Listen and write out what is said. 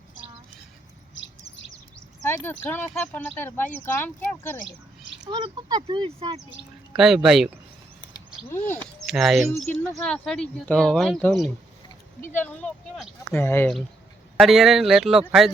ફાયદો ઘણો થાય, પણ અત્યારે બાયું કામ કેમ કરે છે? ઓલો પપ્પા ધૂળ સાટે. કઈ બાયું? હા, એમ. એવું કે ન હા સડી ગયો. તો વાંધો નહીં. બીજાનું નો કહેવાય. હા, એમ ગાડી એટલે એટલો ફાયદો.